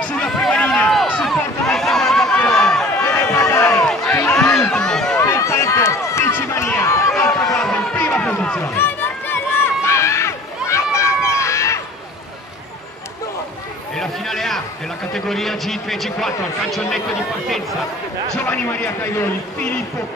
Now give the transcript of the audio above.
Sulla prima linea si porta dal traguardo Barcellona, deve pagare fino all'ultimo, intanto Bicimania al traguardo in prima posizione. E la finale A della categoria G3 G4 al cancelletto di partenza Giovanni Maria Cairoli, Filippo.